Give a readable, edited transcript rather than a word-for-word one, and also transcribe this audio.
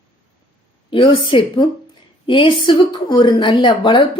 யோசேப்பு இயேசுவுக்கு ஒரு நல்ல வளர்ப்பு.